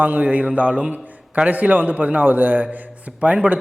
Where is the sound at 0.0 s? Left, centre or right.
Right.